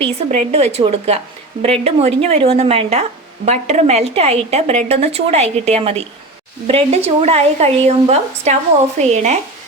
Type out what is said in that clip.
Piece bread വെച്ച് കൊടുക്കുക. Bread മൊരിഞ്ഞു വരുമൊന്നും വേണ്ട, ബട്ടർ മെൽറ്റായിട്ട് ബ്രെഡൊന്ന് ചൂടായി കിട്ടിയാൽ മതി. ബ്രെഡ് ചൂടായി കഴിയുമ്പം സ്റ്റവ് ഓഫ് ചെയ്യണേ.